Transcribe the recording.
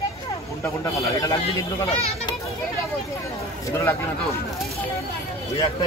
কোনটা কোনটা কালার? এটা লাগছে কিন্তু কালার, এগুলো লাগছে না তো? ওই একটা।